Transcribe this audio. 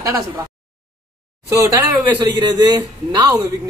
டாடா சொல்றான். So tata bye சொல்லிக்கிறது நான் உங்க விக்னேஷ்.